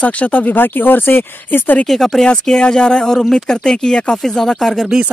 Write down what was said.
साक्षरता विभाग की ओर से इस तरीके का प्रयास किया जा रहा है और उम्मीद करते हैं कि यह काफी ज्यादा कारगर भी।